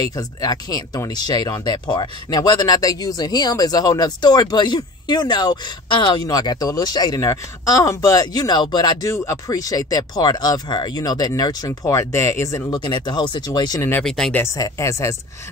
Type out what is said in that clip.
Because I can't throw any shade on that part. Now, whether or not they're using him is a whole nother story, but you know, I got to throw a little shade in there. But I do appreciate that part of her, you know, that nurturing part that isn't looking at the whole situation and everything that has.